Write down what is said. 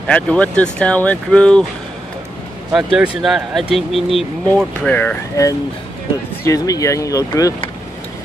After what this town went through on Thursday night, I think we need more prayer. And, excuse me, yeah, you can go through.